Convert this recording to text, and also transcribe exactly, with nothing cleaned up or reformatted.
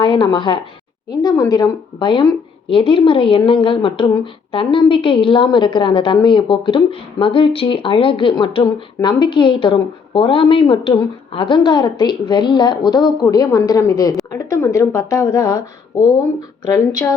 நமக. இந்த மந்திரம் பயம், எதிர்மறை எண்ணங்கள் மற்றும் தன்னம்பிக்கை இல்லாமல் இருக்கிற அந்த தன்மையை போக்கிடும். மகிழ்ச்சி, அழகு மற்றும் நம்பிக்கையை தரும். பொறாமை மற்றும் அகங்காரத்தை வெல்ல உதவக்கூடிய மந்திரம் இது. அடுத்த மந்திரம் பத்தாவதா ஓம் கிரஞ்சா.